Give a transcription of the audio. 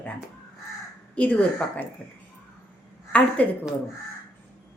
இது ஒரு பக்கம் இருக்கட்டும். அடுத்ததுக்கு வருவோம்.